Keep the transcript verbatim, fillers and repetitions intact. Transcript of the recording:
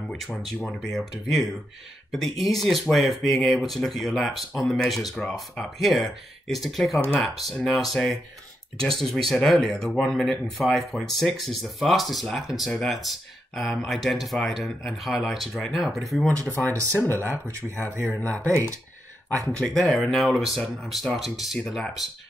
Which ones you want to be able to view. But the easiest way of being able to look at your laps on the measures graph up here is to click on laps and now say, just as we said earlier, the one minute and five point six is the fastest lap, and so that's um, identified and, and highlighted right now. But if we wanted to find a similar lap, which we have here in lap eight, I can click there, and now all of a sudden I'm starting to see the laps.